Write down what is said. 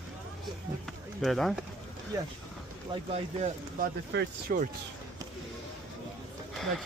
They're done? Yes, like by the first church. Like.